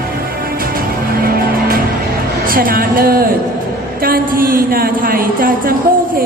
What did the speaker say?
ชนะเลิศ การทีนาไทยจากจัมโบ้เค